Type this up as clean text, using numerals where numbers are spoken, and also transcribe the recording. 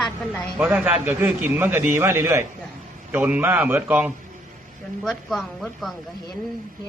ชัดปานใด พอท่านชัดก็คือกินมันก็ดีมาเรื่อย จ้ะ ๆ จนมาเบิดกอง จนเบิดกล่องเบิดกล่องก็เห็น